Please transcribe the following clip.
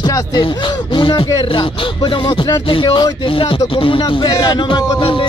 Una guerra, puedo mostrarte que hoy te trato como una perra. No me acotaste.